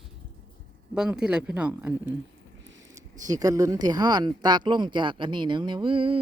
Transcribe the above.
เบิ่งที่ไรพี่น้องอัน ขี้กระลุนที่เฮาอันตากลงจากอันนี้หนึ่งเนี่ยเว้